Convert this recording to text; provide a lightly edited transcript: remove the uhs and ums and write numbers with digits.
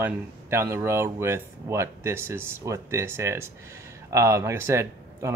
Down the road with what this is. Like I said, on